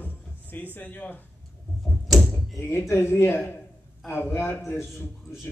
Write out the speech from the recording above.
Sí, Señor. En este día hablar de su.